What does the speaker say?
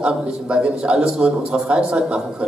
Ehrenamtlichen, weil wir nicht alles nur in unserer Freizeit machen können.